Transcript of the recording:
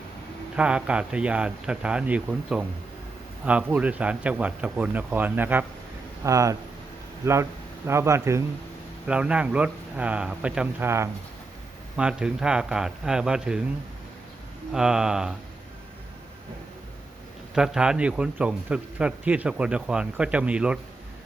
ท่าอากาศยานสถานีขนส่ง ผู้โดยสารจังหวัดสกลนครนะครับ เรามาถึงเรานั่งรถ ประจำทาง มาถึงท่าอากาศมาถึง สถานีขนส่ง ที่สกลนครก็จะมีรถ